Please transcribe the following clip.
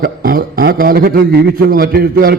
ആ കാലഘട്ടത്തിൽ ജീവിച്ചിരുന്ന മറ്റെഴുത്തുകാർ.